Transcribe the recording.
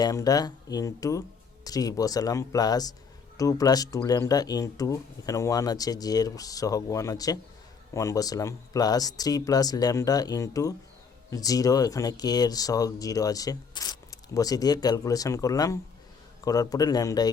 Lambda into three বসালাম, plus two plus two lambda into এখানে one আছে, J এর সহগ ওয়ান আছে, ওয়ান বসালাম, plus three plus lambda into zero, এখানে কে এর সহগ জিরো আছে, বসিয়ে দিয়ে ক্যালকুলেশন করলাম। করার পরে ল্যামডা।